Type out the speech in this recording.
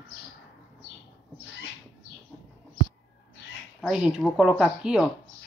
Aí, gente, vou colocar aqui, ó.